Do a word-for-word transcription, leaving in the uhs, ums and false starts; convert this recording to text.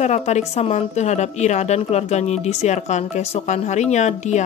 Tarik saman terhadap Ira dan keluarganya disiarkan keesokan harinya, dia.